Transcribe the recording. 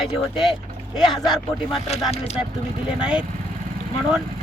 पाहिजे होते. हे 1000 कोटी मात्र दानवे साहेब तुम्ही दिले नाहीत म्हणून.